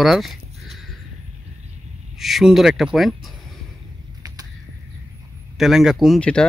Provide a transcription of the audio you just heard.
করার সুন্দর একটা পয়েন্ট তেলেঙ্গা কুম, যেটা।